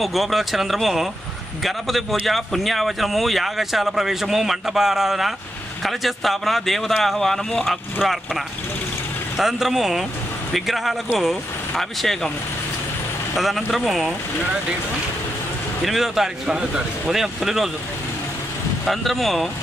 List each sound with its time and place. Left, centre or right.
0.0 s speech: centre
13.4 s speech: centre
15.8 s speech: centre
18.9 s speech: centre